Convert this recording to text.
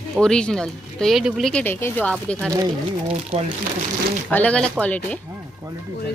Original. तो ये duplicate है क्या जो आप दिखा रहे थे? नहीं, वो क्वालिटी. अलग अलग क्वालिटी है. हाँ, क्वालिटी.